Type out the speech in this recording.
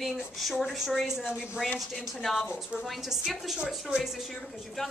Shorter stories, and then we branched into novels. We're going to skip the short stories this year because you've done